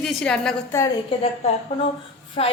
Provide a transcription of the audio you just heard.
দিয়েছি রান্না করতে, আর একে দেখো এখনও ফ্রাই।